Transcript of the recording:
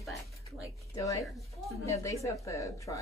Back, like Do I? Here. Yeah, they said the try.